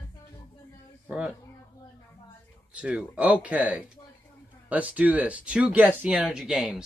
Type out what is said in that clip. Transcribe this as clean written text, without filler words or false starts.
Front. Two. Okay. Let's do this. Two Guess the Energy games.